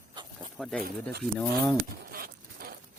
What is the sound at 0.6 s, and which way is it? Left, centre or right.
Speech, centre.